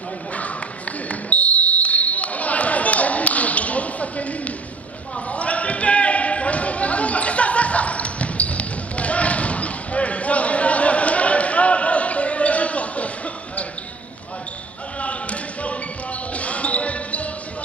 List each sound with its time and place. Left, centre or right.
1.0 s basketball bounce: left
5.3 s a sound: left
15.0 s basketball bounce: left